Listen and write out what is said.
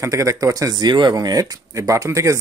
এখান থেকে দেখতে পাচ্ছেন 0 এবং 8, এই বাটন থেকে।